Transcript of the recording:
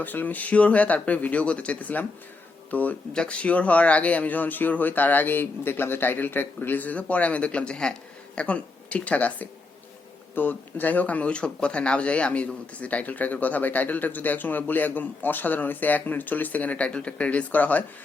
আসলে আমি শিওর হয়ে তারপরে ভিডিও করতে চাইতেছিলাম। তো যাক, শিওর হওয়ার আগে, আমি যখন শিওর হই তার আগেই দেখলাম যে title track release হয়েছে। পরে আমি দেখলাম যে হ্যাঁ, এখন ঠিকঠাক আছে। তো যাই হোক, আমি ওই সব কথায় না যাই, আমি বলতেছি টাইটেল ট্র্যাকের কথা। ভাই, টাইটেল ট্র্যাক যদি একসময় বলি, একদম অসাধারণ হয়েছে। 1 মিনিট 40 সেকেন্ডে টাইটেল ট্র্যাকটা রিলিজ করা হয়।